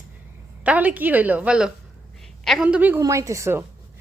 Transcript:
তাহলে কি হইলো বলো? এখন তুমি ঘুমাইতেছো।